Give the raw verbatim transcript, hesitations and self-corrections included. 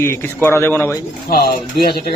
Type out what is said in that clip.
কিছু করা যাবে না ভাই? হ্যাঁ, দুই হাজার টাকা।